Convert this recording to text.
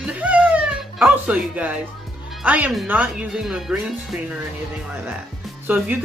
Also, you guys, I am not using a green screen or anything like that. So if you